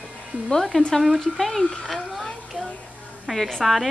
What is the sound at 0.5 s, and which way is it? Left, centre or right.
Speech, centre.